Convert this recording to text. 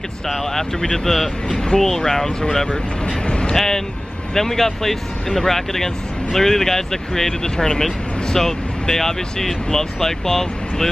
Style after we did the pool rounds or whatever. And then we got placed in the bracket against literally the guys that created the tournament. So they obviously love Spikeball,